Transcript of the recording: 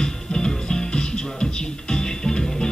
Girls, she drive a Jeep.